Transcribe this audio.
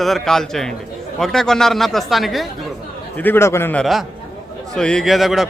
Brother call చేయండి. ఒకటే కొన్నారన్నా ప్రస్తుతానికి? ఇది కూడా కొని ఉన్నారా? సో ఈ గేదె కూడా.